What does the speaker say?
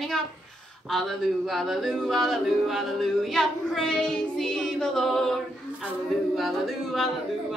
Up. Alleluia, alleluia, alleluia, alleluia, praise ye the Lord. Alleluia, alleluia, alleluia.